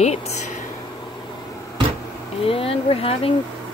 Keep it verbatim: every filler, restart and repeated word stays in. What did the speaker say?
And we're having